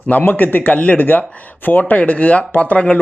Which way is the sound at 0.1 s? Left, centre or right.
Left.